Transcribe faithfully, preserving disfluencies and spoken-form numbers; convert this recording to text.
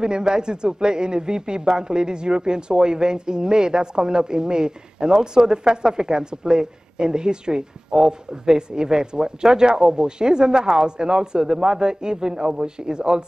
Been invited to play in the V P Bank Ladies European Tour event in May. That's coming up in May. And also the first African to play in the history of this event. Well, Georgia Oboh, she's in the house, and also the mother, Evelyn Oboh, she is also